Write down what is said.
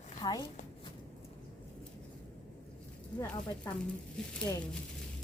ไคร้ เพื่อเอาไปตำพริกแกง